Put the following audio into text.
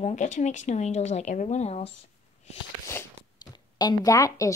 Won't get to make snow angels like everyone else. And that is